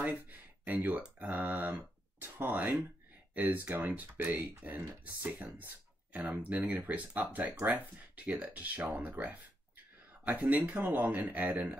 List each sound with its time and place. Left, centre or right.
0.0 s a sound: right
1.2 s speech: right
10.4 s speech: right